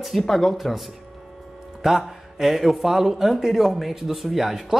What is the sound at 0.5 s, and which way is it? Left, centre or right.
Speech, centre.